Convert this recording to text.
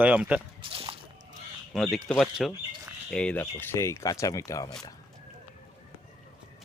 হয় আমটা, তোমরা দেখতে পাচ্ছ। এই দেখো সেই কাঁচা মিঠা আম এটা।